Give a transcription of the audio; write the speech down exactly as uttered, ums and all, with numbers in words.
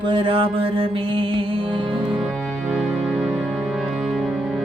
பராபரமே.